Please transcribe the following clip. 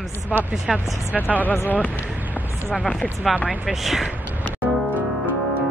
Es ist überhaupt nicht herbstliches Wetter oder so. Es ist einfach viel zu warm eigentlich.